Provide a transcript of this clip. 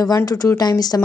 1 to 2 time इस्तेमाल।